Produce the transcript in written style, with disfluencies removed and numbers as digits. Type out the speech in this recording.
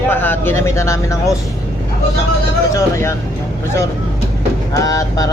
At ginamitan namin ng hose. Hose ng compressor, ayan, yung compressor. At para